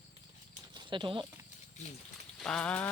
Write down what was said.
ใส่ถุงลูก ปลา